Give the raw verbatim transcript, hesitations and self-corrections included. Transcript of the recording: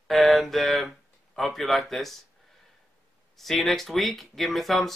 And uh, I hope you like this. See you next week. Give me a thumbs